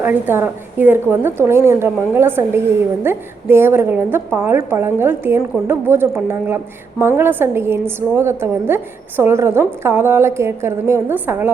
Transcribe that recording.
அழித்தாராம். இதற்கு வந்து துணை நின்ற மங்கள சண்டிகையை வந்து தேவர்கள் வந்து பால், பழங்கள், தேன் கொண்டு பூஜை பண்ணாங்களாம். மங்கள சண்டிகையின் ஸ்லோகத்தை வந்து சொல்கிறதும் காதால் கேட்கறதுமே வந்து சகல.